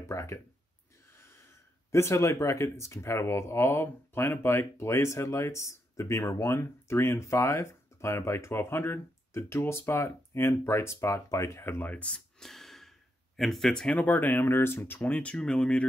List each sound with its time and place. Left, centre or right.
0.0 s speech: left
11.9 s a sound: centre
13.4 s speech: centre
13.9 s speech: left
15.0 s speech: centre